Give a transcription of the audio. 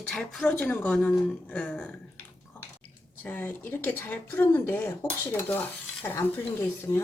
잘 풀어지는 거는 자, 이렇게 잘 풀었는데 혹시라도 잘 안 풀린 게 있으면.